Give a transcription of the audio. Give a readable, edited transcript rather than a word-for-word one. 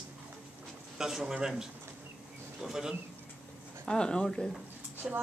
That's the wrong way round. What have I done? I don't know, dude.